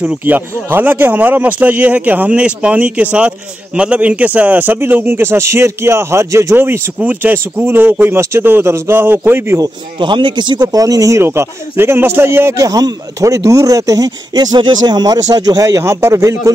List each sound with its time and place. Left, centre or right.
0.2 s speech: right
9.9 s speech: right
10.7 s speech: right
11.2 s speech: right
12.5 s speech: right
15.2 s speech: right